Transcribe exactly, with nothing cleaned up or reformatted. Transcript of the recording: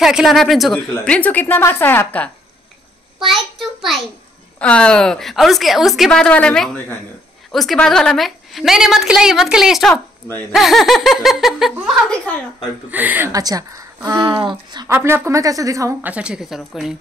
खिलाना है प्रिंसू को। प्रिंसू कितना मार्क्स आया आपका? Five to five. और उसके उसके बाद वाला में? हम नहीं खाएंगे। उसके बाद वाला में? नहीं नहीं मत खिलाइए, मत खिलाइए, स्टॉप। नहीं नहीं। Five to five. अच्छा, आ, अपने आप को मैं कैसे दिखाऊं? अच्छा ठीक है, चलो कोई नहीं।